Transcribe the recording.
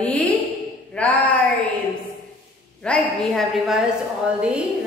Rhymes. Right, we have revised all the